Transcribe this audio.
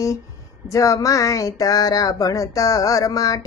જમાઈ તારા ભણતરમાં.